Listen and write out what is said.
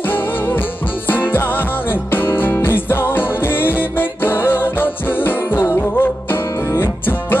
Sweet darling, please don't leave me, girl, don't you go. Ain't too proud.